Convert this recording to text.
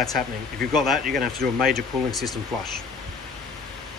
That's happening. If you've got that, you're going to have to do a major cooling system flush.